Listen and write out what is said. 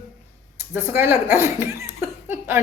जसं काय लग्नाला.